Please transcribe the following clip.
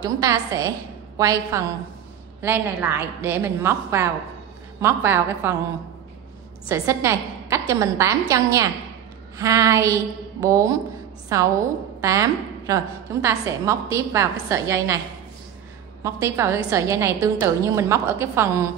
Chúng ta sẽ quay phần len này lại để mình móc vào cái phần sợi xích này, cách cho mình 8 chân nha. 2, 4, 6, 8. Rồi chúng ta sẽ móc tiếp vào cái sợi dây này, móc tiếp vào cái sợi dây này tương tự như mình móc ở cái phần.